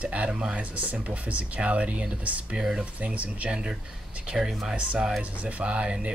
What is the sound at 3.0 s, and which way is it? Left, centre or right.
Speech, right.